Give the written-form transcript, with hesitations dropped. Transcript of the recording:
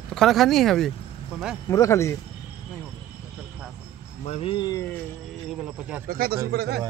तो खाना खानी है अभी? कौन, मैं? मुर्गा खा लीजिए। नहीं हो गया, कल खाया था। मैं भी ये वाला 50 रखा है, 10 रुपये रखा है।